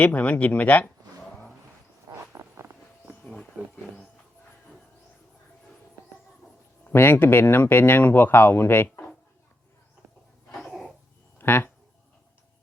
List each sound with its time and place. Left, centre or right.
0.0 s speech: left
2.3 s vehicle: right
3.2 s wild animals: centre
6.9 s speech: left
10.6 s a sound: centre
11.3 s speech: left